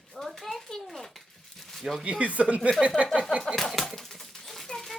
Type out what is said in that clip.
어디네? 여기 있었네.